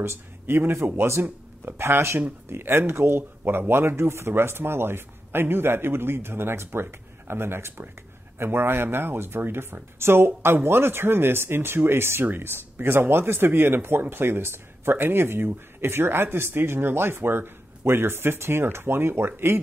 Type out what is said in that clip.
Even if it wasn't the passion, the end goal, what I wanted to do for the rest of my life, I knew that it would lead to the next brick and the next brick. And where I am now is very different. So I want to turn this into a series because I want this to be an important playlist for any of you. If you're at this stage in your life where you're 15 or 20 or 80,